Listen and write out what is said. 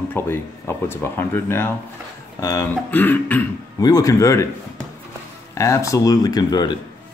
Probably upwards of 100 now. We were converted, absolutely converted.